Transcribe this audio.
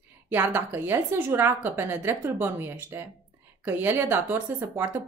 Iar dacă el se jura că pe nedrept îl bănuiește, că el e dator să se poartă.